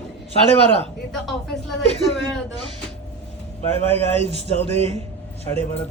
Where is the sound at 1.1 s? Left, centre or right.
Centre.